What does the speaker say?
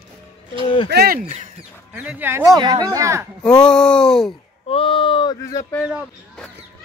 Pen. Oh, this is a pen.